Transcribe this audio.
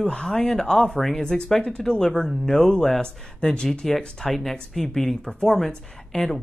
High-end offering is expected to deliver no less than GTX Titan XP beating performance and